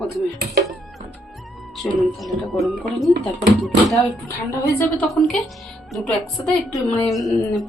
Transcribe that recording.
প্রথমে চলুন তাহলে এটা গরম করে নিই, তারপর দুটোটাও একটু ঠান্ডা হয়ে যাবে তখনকে দুটো একসাথে একটু মানে।